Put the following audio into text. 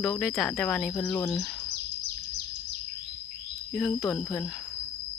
ดกได้จ้ะแต่ว่านี่เพิ่นหล่น อยู่เทิงต้นเพิ่น